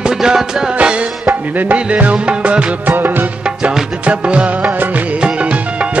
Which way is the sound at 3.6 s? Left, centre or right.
Centre.